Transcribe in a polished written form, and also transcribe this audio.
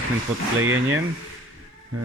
Podklejeniem.